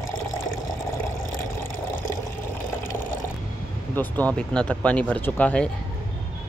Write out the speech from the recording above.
दोस्तों अब इतना तक पानी भर चुका है।